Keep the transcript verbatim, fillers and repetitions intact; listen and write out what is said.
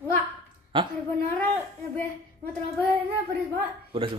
Enggak. Hah? Carbonara lebih nggak terlalu pedas, ini pedas banget. Pedas.